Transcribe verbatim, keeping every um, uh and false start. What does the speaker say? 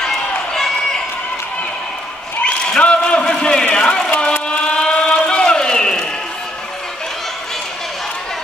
Number fifty, Alba Lloyd.